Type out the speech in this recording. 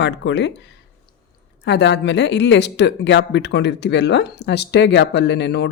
ಮಾಡ್ಕೊಳ್ಳಿ. ಅದಾದಮೇಲೆ ಇಲ್ಲಿ ಎಷ್ಟು ಗ್ಯಾಪ್ ಬಿಟ್ಕೊಂಡಿರ್ತೀವಿ ಅಲ್ವಾ, ಅಷ್ಟೇ ಗ್ಯಾಪಲ್ಲೇ.